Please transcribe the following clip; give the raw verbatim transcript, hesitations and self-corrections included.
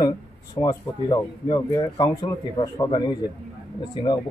Somajpoti rok be council Tripura সরকারনি যে।